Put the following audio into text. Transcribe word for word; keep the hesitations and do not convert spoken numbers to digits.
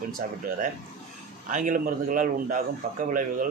சாப்பிட்டு வர ஆங்கில மருந்துகளால் உண்டாகும் பக்க விளைவுகள்.